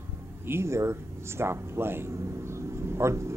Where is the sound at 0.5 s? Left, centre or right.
Right.